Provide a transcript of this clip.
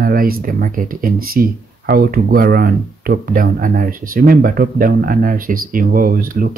Analyze the market and see how to go around top-down analysis. Remember, top-down analysis involves looking